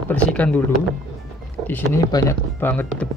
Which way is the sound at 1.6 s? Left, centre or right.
Centre.